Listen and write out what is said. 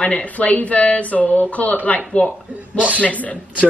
In it, flavours or colour, like what's missing? So